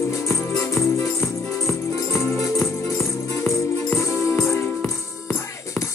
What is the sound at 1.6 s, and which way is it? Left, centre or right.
Music, left.